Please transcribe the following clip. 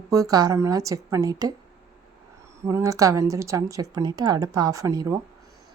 உப்பு காரமெல்லாம் செக் பண்ணிவிட்டு, முருங்கைக்காய் வெந்துருச்சான்னு செக் பண்ணிவிட்டு அடுப்பை ஆஃப் பண்ணிடுவோம்.